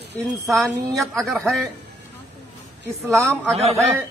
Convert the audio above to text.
इंसानियत अगर है, इस्लाम अगर है।